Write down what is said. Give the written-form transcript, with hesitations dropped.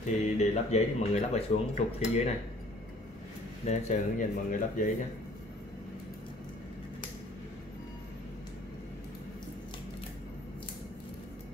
Thì để lắp giấy thì mọi người lắp vào xuống trục phía dưới này. Đây em sẽ hướng dẫn mọi người lắp giấy nhé.